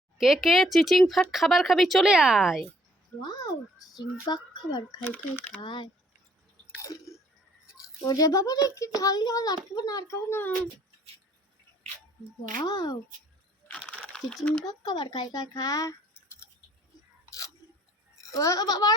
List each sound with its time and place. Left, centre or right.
0.2 s speech: centre
3.2 s speech: left
5.1 s speech: centre
5.5 s speech: left
6.8 s chewing: left
8.0 s a child's voice: left
10.2 s speech: left
12.6 s a child's voice: left
13.7 s a sound: centre
14.6 s a child's voice: left
18.3 s a child's voice: left